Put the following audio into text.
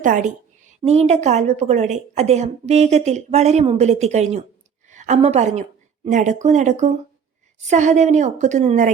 താടി. നീണ്ട കാൽവെപ്പുകളോടെ അദ്ദേഹം വേഗത്തിൽ വളരെ മുമ്പിലെത്തിക്കഴിഞ്ഞു. അമ്മ പറഞ്ഞു, നടക്കൂ നടക്കൂ. സഹദേവനെ ഒക്കത്തു നിന്നിറക്കി.